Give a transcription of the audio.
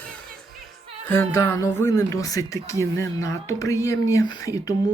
Да, новини досить такі не надто приємні, і тому.